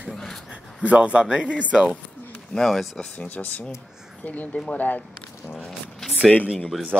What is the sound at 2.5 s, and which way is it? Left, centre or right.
Speech, left.